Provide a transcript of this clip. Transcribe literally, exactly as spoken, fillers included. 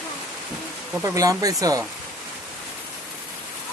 কতগুলো আম পাইছ?